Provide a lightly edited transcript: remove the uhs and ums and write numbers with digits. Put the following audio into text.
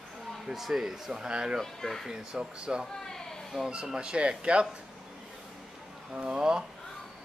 Precis, och här uppe finns också någon som har käkat. Ja.